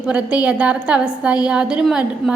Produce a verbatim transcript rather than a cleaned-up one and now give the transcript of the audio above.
പുറത്തെ യഥാർത്ഥ അവസ്ഥ യാതൊരു.